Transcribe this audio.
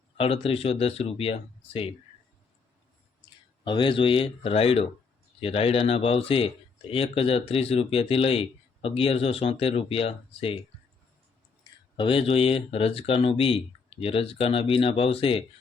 3810 રૂપિયા છે. હવે જોઈએ રાયડો, જે રાયડાના ભાવ છે તે 1030 રૂપિયાથી લઈ 1176 રૂપિયા છે. હવે જોઈએ રજકાનું બી, જે રજકાના બીના ભાવ છે.